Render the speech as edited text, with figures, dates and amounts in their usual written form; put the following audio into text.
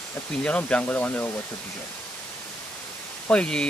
E quindi ero bianco da quando avevo 14 anni. Poi